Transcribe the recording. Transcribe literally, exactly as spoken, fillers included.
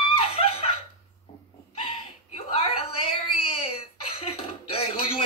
You are hilarious. Dang, who you